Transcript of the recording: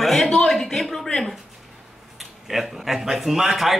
É doido e tem problema. Quieto. É, vai fumar carne.